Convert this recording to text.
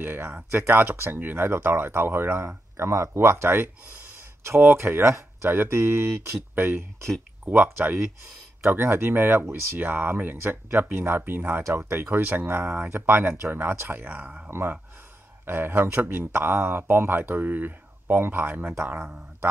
嘢啊，即係家族成員喺度鬥嚟鬥去啦。咁啊，古惑仔初期呢，就係一啲揭秘揭古惑仔究竟係啲咩一回事啊咁嘅形式，一變下變下就地區性啊，一班人聚埋一齊啊，咁啊向出面打啊，幫派對幫派咁樣打啦。但